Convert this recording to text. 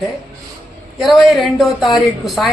22వ తారీఖు సాయంత్రం.